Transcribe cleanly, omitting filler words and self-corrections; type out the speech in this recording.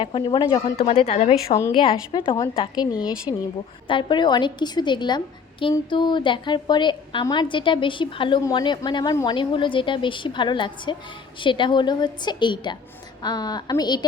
এখন নিব না, যখন তোমাদের দাদাভাই সঙ্গে আসবে তখন তাকে নিয়ে এসে নিব। তারপরে অনেক কিছু দেখলাম, কিন্তু দেখার পরে আমার যেটা বেশি ভালো মনে, মানে আমার মনে হলো যেটা বেশি ভালো লাগছে সেটা হলো হচ্ছে এইটা। আমি এটা।